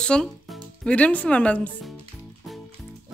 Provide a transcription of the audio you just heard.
Verir misin vermez misin?